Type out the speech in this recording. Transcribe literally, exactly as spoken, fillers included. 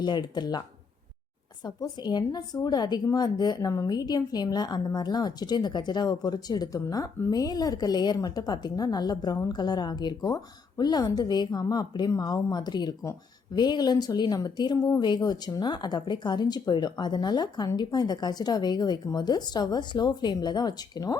எடுத்துடலாம். சப்போஸ் எண்ணெய் சூடு அதிகமாக இருந்து நம்ம மீடியம் ஃப்ளேமில் அந்த மாதிரிலாம் வச்சுட்டு இந்த கஜடாவை பொரித்து எடுத்தோம்னா மேலே இருக்க லேயர் மட்டும் பார்த்திங்கன்னா நல்லா ப்ரௌன் கலர் ஆகியிருக்கும். உள்ளே வந்து வேகாமல் அப்படியே மாவு மாதிரி இருக்கும். வேகலைன்னு சொல்லி நம்ம திரும்பவும் வேக வச்சோம்னா அது அப்படியே கரிஞ்சு போயிடும். அதனால் கண்டிப்பாக இந்த கஜடா வேக வைக்கும் போது ஸ்டவ்வை ஸ்லோ ஃப்ளேமில் தான் வச்சுக்கணும்.